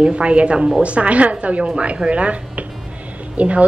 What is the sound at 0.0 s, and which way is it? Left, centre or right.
A woman's voice, right.